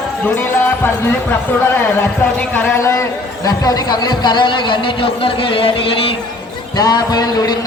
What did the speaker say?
जोडीला पारितोषिक प्राप्त होणार आहे. राष्ट्रवादी कार्यालय, राष्ट्रवादी काँग्रेस कार्यालय, गांधी चौक, नरखेड या ठिकाणी त्या बैल जोडींना.